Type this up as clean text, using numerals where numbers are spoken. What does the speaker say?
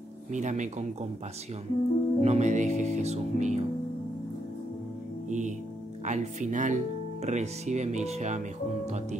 Mírame con compasión, no me dejes, Jesús mío. Y al final, recíbeme y llévame junto a ti.